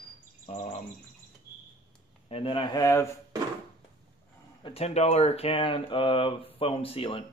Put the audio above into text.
And then I have a $10 can of foam sealant.